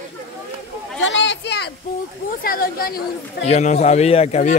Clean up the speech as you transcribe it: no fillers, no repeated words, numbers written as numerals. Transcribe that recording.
Yo le decía, puse a don Johnny un fresco. Yo no sabía que había.